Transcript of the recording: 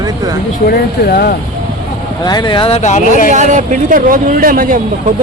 పిండి చూడనిస్తుందా? ఆయన కాదట. పిండితే రోజు ఉండే మంచిగా పొద్దు.